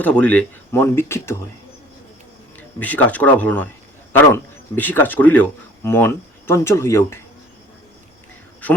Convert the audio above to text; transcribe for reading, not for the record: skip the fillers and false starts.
কথা বলিলে মন বিক্ষিপ্ত হয়। বেশি কাজ করা ভালো নয়, কারণ বেশি কাজ করিলেও মন চঞ্চল হইয়া উঠে।